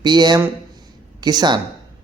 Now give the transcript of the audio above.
PM Kisan.